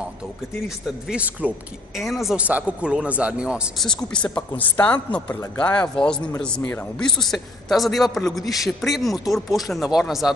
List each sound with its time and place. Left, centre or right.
1.0 s speech: centre
2.0 s a man's voice: centre
2.3 s speech: centre
3.7 s a man's voice: centre